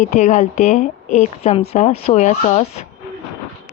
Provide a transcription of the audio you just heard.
इथे घालते 1 चमचा सोया सॉस.